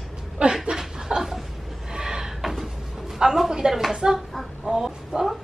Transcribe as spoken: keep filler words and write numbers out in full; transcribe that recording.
안 먹고 기다리고 있었어? 어. 어?